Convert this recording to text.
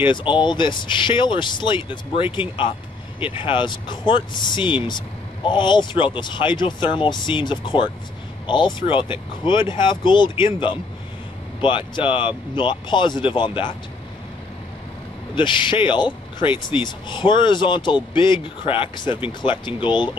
Is all this shale or slate that's breaking up. It has quartz seams all throughout, those hydrothermal seams of quartz all throughout that could have gold in them, but not positive on that. The shale creates these horizontal big cracks that have been collecting gold.